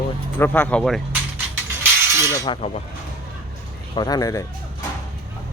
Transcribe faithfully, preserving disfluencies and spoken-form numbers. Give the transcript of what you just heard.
รถพาเขาบ่เนี่ย นี่รถพาเขาบ่ เขาทางไหนได้?